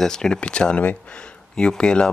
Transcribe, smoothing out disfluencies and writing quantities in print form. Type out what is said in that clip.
STD 95, UPL.